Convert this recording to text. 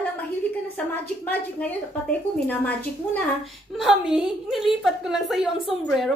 Mahilig ka na sa magic-magic ngayon. Pati ko, minamagic mo na. Mami, nilipat ko lang sa iyo ang sombrero.